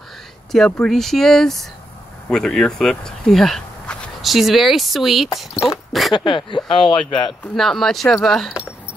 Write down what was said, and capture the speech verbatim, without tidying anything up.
See how pretty she is? With her ear flipped? Yeah. She's very sweet. Oh. I don't like that. Not much of a